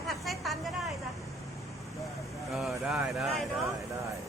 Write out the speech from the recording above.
ผัดไส้ตันก็ได้จ้ะ เออได้ได้ ได้เนอะ ได้ได้